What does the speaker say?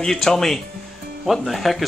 You tell me what in the heck is